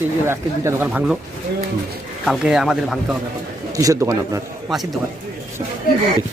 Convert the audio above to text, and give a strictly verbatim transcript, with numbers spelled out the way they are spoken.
এই যে আজকে দুইটা দোকান ভাঙলো, কালকে আমাদের ভাঙতে হবে এখন। কিসের দোকান আপনার? মাছের দোকান।